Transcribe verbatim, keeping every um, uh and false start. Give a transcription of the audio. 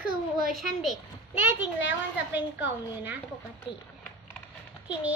คือเวอร์ชั่นเด็ก แน่จริงแล้วมันจะเป็นกล่องอยู่นะปกติ ทีนี้